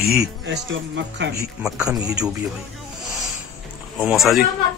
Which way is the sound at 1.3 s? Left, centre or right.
Centre.